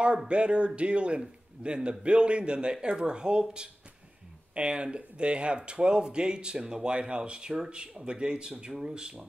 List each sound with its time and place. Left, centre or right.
0.3 s speech: right